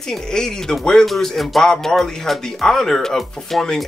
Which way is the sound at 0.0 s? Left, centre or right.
Centre.